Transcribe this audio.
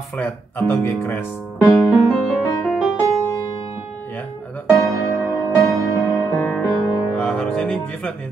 Flat atau G kres ya, atau harusnya ini G flat nih.